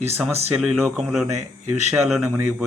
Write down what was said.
ఈ సమస్యలు, ఈ లోకంలోనే, ఈ విషయాల్లోనే మునిగిపోయి.